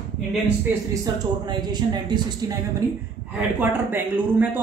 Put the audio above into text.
Indian space research organisation 1969 में बनी, headquarter Bengaluru में। तो।